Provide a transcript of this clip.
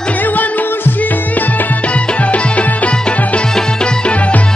لیونو شي.